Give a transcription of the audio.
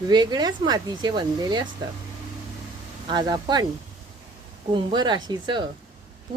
वेगळ्याच मातीचे बनलेले असतात. आज आपण कुंभ राशीचं.